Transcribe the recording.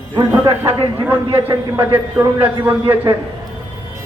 জুলফিকার শাকিল জীবন দিয়েছেন কিংবা যে তরুণরা জীবন দিয়েছেন।